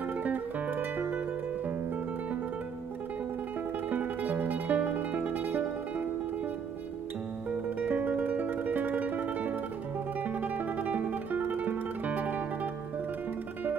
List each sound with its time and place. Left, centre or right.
0.2 s music: right
3.9 s music: right
7.8 s music: right